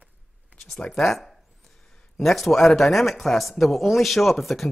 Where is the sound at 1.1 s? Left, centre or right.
Centre.